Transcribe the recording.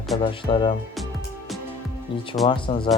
Arkadaşlarım. İyi ki varsınız.